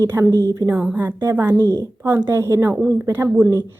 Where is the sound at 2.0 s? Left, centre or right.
Right.